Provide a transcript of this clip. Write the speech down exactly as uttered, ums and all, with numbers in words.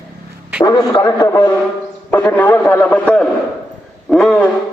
Police constable पदी निवड झाल्याबद्दल मी.